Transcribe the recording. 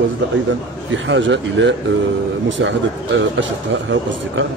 أيضا في حاجة إلى مساعدة أشقائها وأصدقائها.